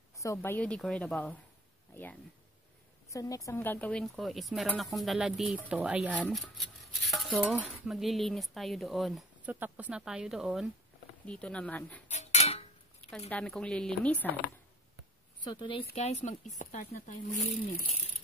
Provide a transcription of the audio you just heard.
So, biodegradable. Ayan. So, next ang gagawin ko is meron akong dala dito. Ayan. So, maglilinis tayo doon. So, tapos na tayo doon. Dito naman. Kasi dami kong lilinisan. So, today's guys, mag-start na tayo maglinis.